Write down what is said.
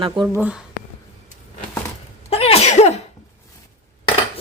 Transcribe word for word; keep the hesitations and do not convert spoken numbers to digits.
করব।